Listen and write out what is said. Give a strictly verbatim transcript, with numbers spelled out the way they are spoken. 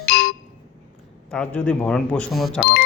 তার যদি ভরণ পোষণও চালাতে।